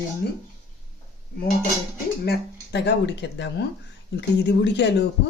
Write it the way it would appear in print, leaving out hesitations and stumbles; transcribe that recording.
దీన్ని మూత పెట్టి మెత్తగా ఉడికిద్దాము. ఇంకా ఇది ఉడికేలోపు.